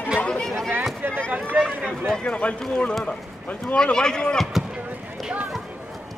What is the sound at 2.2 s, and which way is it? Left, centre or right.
A man's voice, left.